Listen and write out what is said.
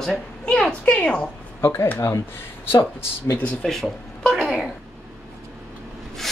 Is it? Yeah, it's Gail. Okay, so let's make this official. Put her there.